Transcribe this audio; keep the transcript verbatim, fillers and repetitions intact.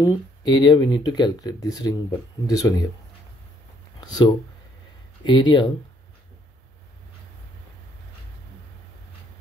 Area we need to calculate, this ring one, this one here. So area.